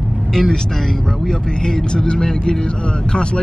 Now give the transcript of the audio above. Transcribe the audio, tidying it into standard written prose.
In this thing, bro. We up here heading to this man to get his consolation.